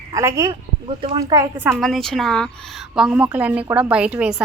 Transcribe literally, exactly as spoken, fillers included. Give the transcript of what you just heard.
అలాగే గుత్తి వంకాయకి సంబంధించిన వంగ మొక్కలన్నీ కూడా బయట వేసాను.